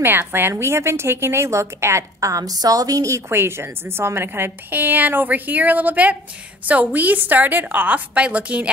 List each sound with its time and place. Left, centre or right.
0.0 s a woman's voice: right
3.3 s a woman's voice: right